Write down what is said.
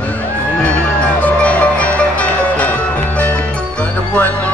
But one.